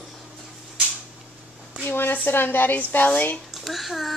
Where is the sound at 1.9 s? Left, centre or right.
Left.